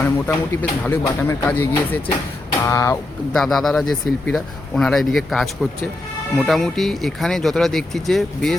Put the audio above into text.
মানে মোটামুটি বেশ ভালোই বাটামের কাজ এগিয়ে এসেছে। আর দাদারা যে শিল্পীরা ওনারা এদিকে কাজ করছে। মোটামুটি এখানে যতটা দেখছি যে বেশ।